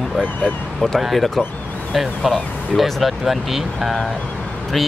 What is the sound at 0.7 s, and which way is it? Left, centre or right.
Speech, centre.